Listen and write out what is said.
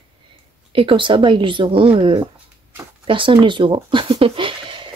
Et comme ça, bah, ils les auront. Personne ne les aura.